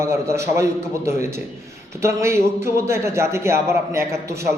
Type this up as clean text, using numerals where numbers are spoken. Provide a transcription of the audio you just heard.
তারা সবাই ঐক্যবদ্ধ হয়েছে। সুতরাং এই ঐক্যবদ্ধ একটা জাতিকে আবার আপনি ৭১ সাল।